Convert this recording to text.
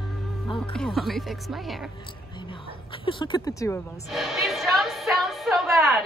Oh, cool. Let me fix my hair. I know. Look at the two of us. These drums sound so bad.